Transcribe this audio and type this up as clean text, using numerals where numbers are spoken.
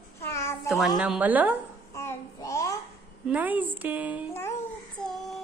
তোমার নাম বলো। Nice day.